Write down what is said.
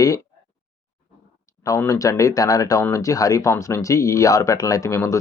Town నుంచి అండి, Tenali town నుంచి హరి ఫార్మ్స్ నుంచి ఈ 6 పెట్టలను అయితే మీ ముందు.